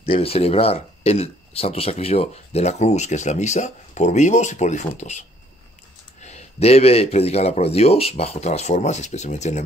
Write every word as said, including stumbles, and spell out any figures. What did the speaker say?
Debe celebrar el Santo Sacrificio de la Cruz, que es la misa, por vivos y por difuntos. Debe predicar la palabra de Dios bajo todas las formas, especialmente en la